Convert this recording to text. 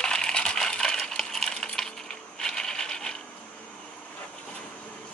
(no speech)